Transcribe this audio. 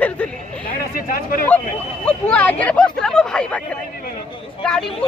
ଫେରୁଥିଲି। ମୋ ପୁଅ ଆଗରେ ବସିଥିଲା, ମୋ ଭାଇ ପାଖରେ ଗାଡି ମୁଁ।